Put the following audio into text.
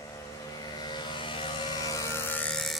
(no speech)